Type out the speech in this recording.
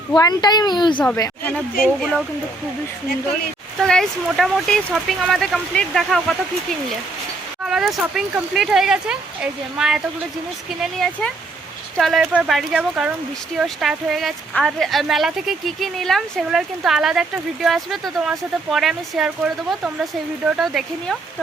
One time use হবে। এখানে বউগুলোও কিন্তু খুবই সুন্দর। তো গাইস, মোটামুটি শপিং আমাদের কমপ্লিট। দেখাও কত কি কিনলে। আমাদের শপিং কমপ্লিট হয়ে গেছে। এই যে মা এতগুলো জিনিস কিনে নিয়েছে। চলো এরপর বাড়ি যাব, কারণ বৃষ্টিও স্টার্ট হয়ে গেছে। আর মেলা থেকে কি কি নিলাম সেগুলোর কিন্তু আলাদা একটা ভিডিও আসবে, তো তোমার সাথে পরে আমি শেয়ার করে দেবো, তোমরা সেই ভিডিওটাও দেখে নিও। তো।